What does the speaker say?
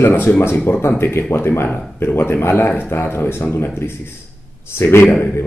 La nación más importante, que es Guatemala, pero Guatemala está atravesando una crisis severa desde